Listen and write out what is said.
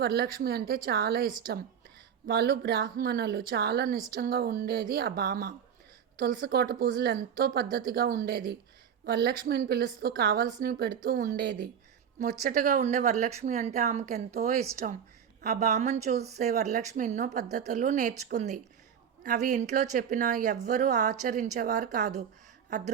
వరలక్ష్మి అంటే చాలా ఇష్టం. వాళ్ళు బ్రాహ్మణులు. చాలా నిష్టంగా ఉండేది ఆ భామ. తులసికోట పూజలు ఎంతో పద్ధతిగా ఉండేది. వరలక్ష్మిని పిలుస్తూ కావాల్సినవి పెడుతూ ఉండేది. ముచ్చటగా ఉండే వరలక్ష్మి అంటే ఆమెకు ఎంతో ఇష్టం. ఆ భామను చూసే వరలక్ష్మి ఎన్నో పద్ధతులు నేర్చుకుంది. అవి ఇంట్లో చెప్పినా ఎవ్వరూ ఆచరించేవారు కాదు.